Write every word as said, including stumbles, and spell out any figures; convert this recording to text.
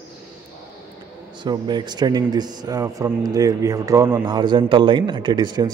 So by extending this uh, from there, we have drawn one horizontal line at a distance.